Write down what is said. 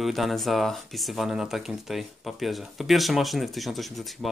Były dane zapisywane na takim tutaj papierze. To pierwsze maszyny w 1800 chyba.